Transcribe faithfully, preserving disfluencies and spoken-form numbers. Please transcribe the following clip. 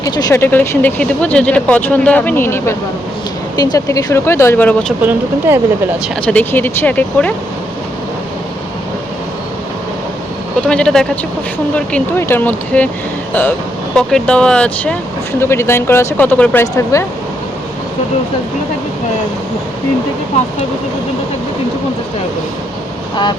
কিছু শার্টের কালেকশন দেখিয়ে দেবো, যে যেটা পছন্দ হবে নিয়ে নেবেন। তিন চার থেকে শুরু করে দশ বারো বছর পর্যন্ত কিন্তু অ্যাভেলেবেল আছে। আচ্ছা, দেখিয়ে দিচ্ছি এক এক করে। প্রথমে যেটা দেখাচ্ছি খুব সুন্দর কিন্তু, এটার মধ্যে পকেট দেওয়া আছে, খুব সুন্দর করে ডিজাইন করা আছে। কত করে প্রাইস থাকবে? ছোটো সাইজগুলো থাকবে তিন থেকে পাঁচ ছয় বছর পর্যন্ত থাকবে তিনশো পঞ্চাশ টাকা করে। আর